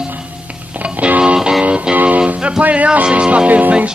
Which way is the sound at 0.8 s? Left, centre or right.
Right.